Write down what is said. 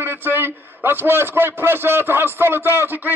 That's why it's great pleasure to have Solidarity Green.